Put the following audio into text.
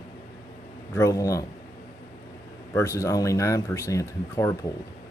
drove alone versus only 9% who carpooled.